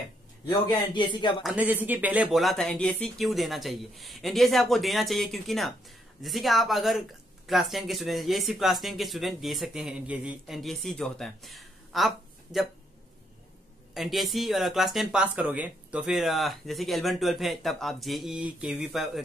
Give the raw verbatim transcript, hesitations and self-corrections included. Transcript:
ये हो गया एनटीएसई का। हमने जैसे कि पहले बोला था एनटीएसई क्यों देना चाहिए। एनटीएसई आपको देना चाहिए क्योंकि ना जैसे कि आप अगर क्लास टेन के स्टूडेंट, ये सिर्फ क्लास टेन के स्टूडेंट दे सकते हैं एनटीएसई। एनटीएसई जो होता है, आप जब एनटीएसई और class ten pass करोगे तो फिर जैसे कि इलेवन ट्वेल्व है तब आप जेईई, केवी।